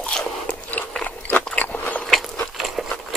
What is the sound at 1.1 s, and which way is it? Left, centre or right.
Biting, left.